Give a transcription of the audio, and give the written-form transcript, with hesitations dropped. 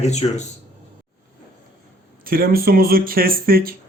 Geçiyoruz. Tiramisumuzu kestik.